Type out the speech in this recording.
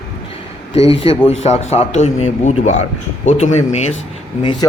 23শে বৈশাখ 7ই মে বুধবার। প্রথমে মেষে।